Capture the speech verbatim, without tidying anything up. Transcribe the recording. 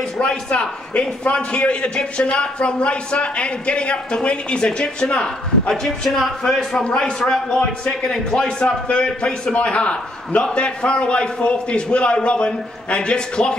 Racer in front here is Egyptian Art from Racer, and getting up to win is Egyptian Art. Egyptian Art first from Racer out wide second, and close up third, Piece of My Heart. Not that far away fourth is Willow Robin, and just clocking.